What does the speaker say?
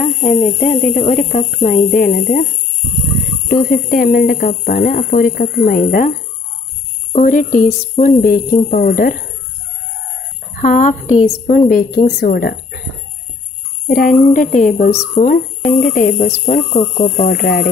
എന്നിട്ട് അതിൽ ഒരു കപ്പ് മൈദയാണിത്. 250 ml കപ്പാണ്. അപ്പോൾ ഒരു കപ്പ് മൈദ, ഒരു teaspoon baking powder, half teaspoon baking soda, 2 tablespoon cocoa powder add.